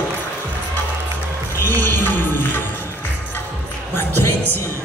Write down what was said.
И Маккензи.